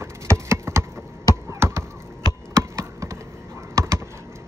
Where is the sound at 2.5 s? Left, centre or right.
Right.